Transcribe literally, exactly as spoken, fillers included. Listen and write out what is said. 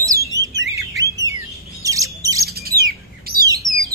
(no speech)